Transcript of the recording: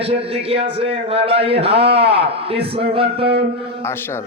শেষের দিকে আছে আলাইহা তিসআতুন। আসার।